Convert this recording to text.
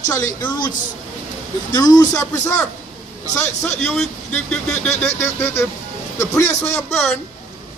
Actually, the roots are preserved. So the place where you burn.